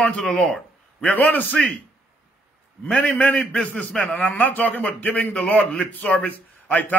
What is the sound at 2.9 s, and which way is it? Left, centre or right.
A man's voice, left.